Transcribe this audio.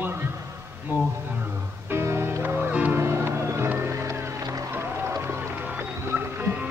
One more arrow.